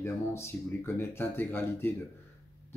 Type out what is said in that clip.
Évidemment, si vous voulez connaître l'intégralité de